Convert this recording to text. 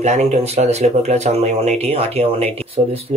Planning to install the slipper clutch on my 180 RTR 180. So this